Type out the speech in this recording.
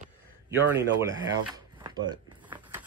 You already know what I have, but.